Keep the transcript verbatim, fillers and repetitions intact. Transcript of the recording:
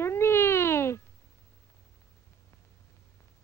Yun eh.